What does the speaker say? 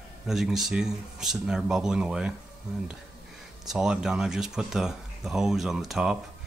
As you can see, sitting there bubbling away, and that's all I've done. I've just put the hose on the top.